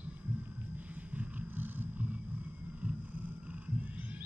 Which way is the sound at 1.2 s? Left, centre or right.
Right.